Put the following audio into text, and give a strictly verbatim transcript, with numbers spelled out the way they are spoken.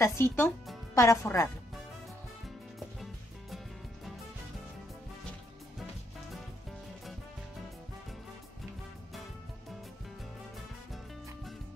Tacito para forrarlo.